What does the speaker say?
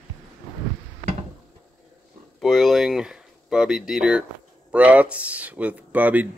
Boiling Bobby Dieter brats with Bobby